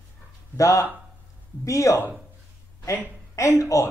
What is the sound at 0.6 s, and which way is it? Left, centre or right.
Speech, left.